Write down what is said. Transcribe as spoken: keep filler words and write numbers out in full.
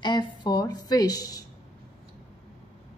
F for fish.